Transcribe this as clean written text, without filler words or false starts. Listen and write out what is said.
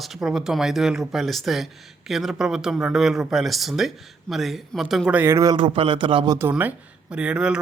రాష్ట్ర ప్రభుత్వం 5,000 రూపాయలు ఇస్తే కేంద్ర ప్రభుత్వం 2,000 రూపాయలు ఇస్తుంది. మరి మొత్తం కూడా 7,000 రూపాయలు అయితే రాబోతూ ఉన్నాయి. మరి 7,000.